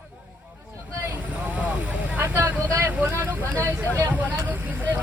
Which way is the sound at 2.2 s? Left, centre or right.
Right.